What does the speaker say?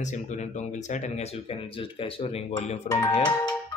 SIM2 ringtone will set, and guys you can adjust guys your ring volume from here.